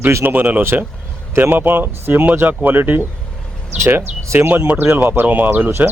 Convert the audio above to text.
બ્રિજનો બનેલો છે, તેમાં પણ સેમ જ આ ક્વોલિટી છે, સેમ જ મટીરિયલ વાપરવામાં આવેલું છે.